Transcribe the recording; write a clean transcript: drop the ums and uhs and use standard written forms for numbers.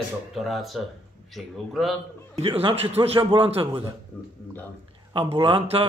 Doktoraca će u grad. Znači, tu će ambulanta bude. Da. Ambulanta.